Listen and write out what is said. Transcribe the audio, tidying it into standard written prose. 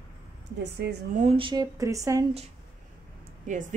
This is moon shape crescent. Yes.